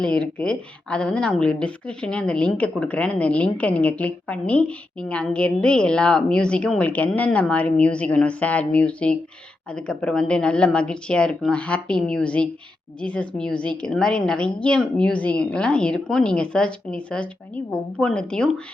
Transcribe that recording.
இருக்குது. அதை வந்து நான் உங்களுக்கு டிஸ்கிரிப்ஷன்லேயே அந்த லிங்க்கை கொடுக்குறேன். அந்த லிங்க்கை நீங்கள் கிளிக் பண்ணி நீங்கள் அங்கேருந்து எல்லா மியூசிக்கும் உங்களுக்கு என்னென்ன மாதிரி மியூசிக் வேணும், சேட் மியூசிக், அதுக்கப்புறம் வந்து நல்ல மகிழ்ச்சியாக இருக்கணும், happy music, Jesus music, இது மாதிரி நிறைய மியூசிக்லாம் இருக்கும். நீங்கள் சர்ச் பண்ணி சர்ச் பண்ணி ஒவ்வொன்றுத்தையும்.